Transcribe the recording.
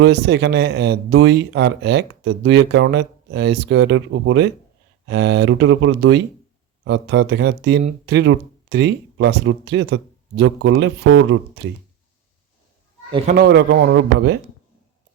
রয়েছে এখানে 2 আর 1, তো 2-এর কারণে স্কোয়ারের উপরে রুটের উপরে 2, অর্থাৎ এখানে 3, 3 root 3 plus root 3, অর্থাৎ যোগ করলে 4 রুট 3। এখানেও এরকম অনুরূপভাবে।